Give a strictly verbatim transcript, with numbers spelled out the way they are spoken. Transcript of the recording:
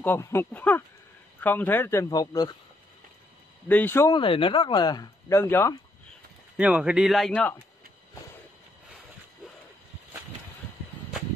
Còn quá không thể chinh phục được. Đi xuống thì nó rất là đơn giản, nhưng mà khi đi lên nó.